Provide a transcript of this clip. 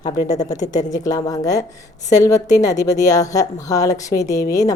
அப்படின்றத பற்றி தெரிஞ்சுக்கலாம் வாங்க. செல்வத்தின் அதிபதியாக மகாலட்சுமி தேவியை.